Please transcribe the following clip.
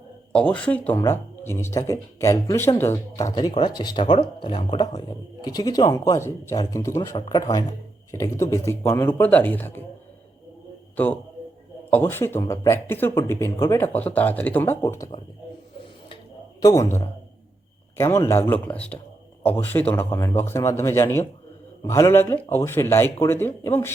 অবশ্যই তোমরা জিনিসটাকে ক্যালকুলেশন যত তাড়াতাড়ি করার চেষ্টা করো, তাহলে অঙ্কটা হয়ে যাবে। কিছু কিছু অঙ্ক আছে যার কিন্তু কোনো শর্টকাট হয় না, সেটা কিন্তু বেসিক ফর্মের উপর দাঁড়িয়ে থাকে। তো অবশ্যই তোমরা প্র্যাকটিসের উপর ডিপেন্ড করবে এটা কত তাড়াতাড়ি তোমরা করতে পারবে। তো বন্ধুরা, কেমন লাগলো ক্লাসটা অবশ্যই তোমরা কমেন্ট বক্সের মাধ্যমে জানিও। ভালো লাগলে অবশ্যই লাইক করে দিও এবং।